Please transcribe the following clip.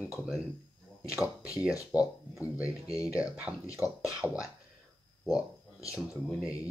Coming. He's got pace, what we really need. Apparently he's got power, what something we need.